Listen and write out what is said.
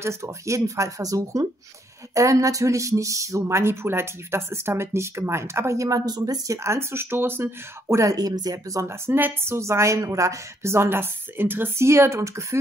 Du auf jeden Fall versuchen. Natürlich nicht so manipulativ, das ist damit nicht gemeint, aber jemanden so ein bisschen anzustoßen oder eben sehr besonders nett zu sein oder besonders interessiert und gefühlvoll.